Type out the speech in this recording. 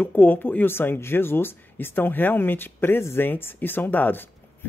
O corpo e o sangue de Jesus estão realmente presentes e são dados.